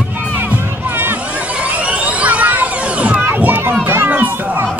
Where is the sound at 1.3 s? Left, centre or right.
Right.